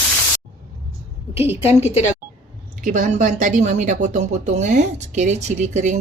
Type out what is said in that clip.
Okey, ikan kita dah. Okey, bahan-bahan tadi Mami dah potong-potong eh. Kira cili kering.